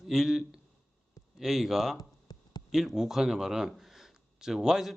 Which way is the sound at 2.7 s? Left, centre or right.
Centre.